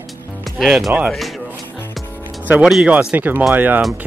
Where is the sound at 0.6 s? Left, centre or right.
Centre.